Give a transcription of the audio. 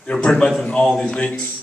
They're pretty much in all these lakes.